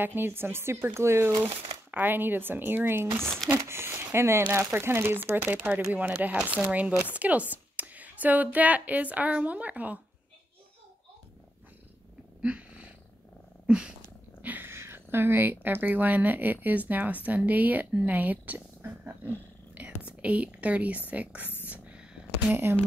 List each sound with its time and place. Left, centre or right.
0.0 s speech: right
1.4 s speech: right
3.2 s speech: centre
3.5 s speech: right
12.4 s cat: centre
13.7 s purr: centre
14.4 s speech: right
19.7 s whispering: right
21.1 s speech: centre
21.6 s purr: right
22.5 s speech: right